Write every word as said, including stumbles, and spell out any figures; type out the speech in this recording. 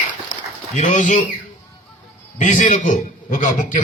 ఈరోజు బీసీలకు ఒక ముఖ్య.